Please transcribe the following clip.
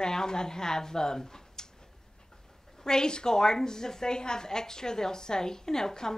Around that have raised gardens. If they have extra, they'll say, you know, come